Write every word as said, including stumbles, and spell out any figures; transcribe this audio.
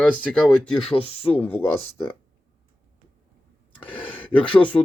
Зараз цікавить ті, що з Сум, власне. Якщо.